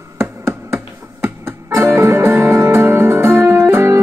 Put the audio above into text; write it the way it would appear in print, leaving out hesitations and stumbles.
(no speech)